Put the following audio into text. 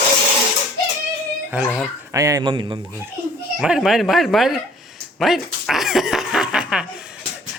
હાલો હાલ, અહીંયા અહીંયા, mummy mummy mummy, માર માર માર માર માર.